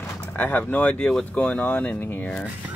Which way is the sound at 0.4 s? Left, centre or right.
Left.